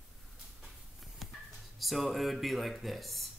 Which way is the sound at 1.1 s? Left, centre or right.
Centre.